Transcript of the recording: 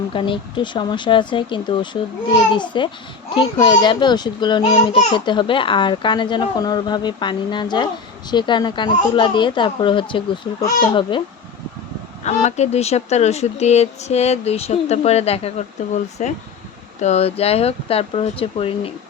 কানে একটু সমস্যা আছে, কিন্তু ওষুধ দিয়ে দিচ্ছে, ঠিক হয়ে যাবে। ওষুধগুলো নিয়মিত খেতে হবে। আর কানে যেন কোনোভাবে পানি না যায়, সে কারণে কানে তুলা দিয়ে তারপরে হচ্ছে গোসল করতে হবে। আম্মাকে 2 সপ্তাহের ওষুধ দিয়েছে, 2 সপ্তাহ পরে দেখা করতে বলছে। তো যাই হোক, তারপর হচ্ছে।